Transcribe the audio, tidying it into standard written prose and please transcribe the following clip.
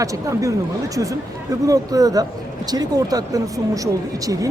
Gerçekten bir numaralı çözüm ve bu noktada da içerik ortaklarının sunmuş olduğu içeriğin